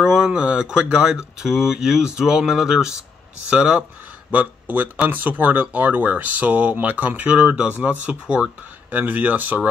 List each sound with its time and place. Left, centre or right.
0.0 s speech: centre
4.3 s speech: right